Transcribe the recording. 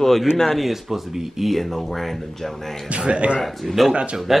Well, you're not even supposed to be eating no random Joe ass. Right. No, that's